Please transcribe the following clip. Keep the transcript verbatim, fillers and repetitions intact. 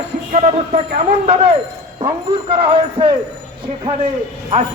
শিক্ষা ব্যবস্থা কেমন ভাবে ভঙ্গুর করা হয়েছে, সেখানে আজ।